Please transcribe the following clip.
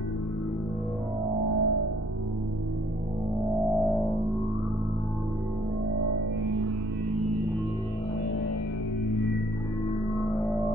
(no speech)